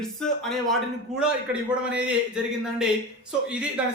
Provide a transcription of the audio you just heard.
అనే వాటిని కూడా ఇక్కడ ఇవ్వడం అనేది జరిగిందండి. సో ఇది దానికి.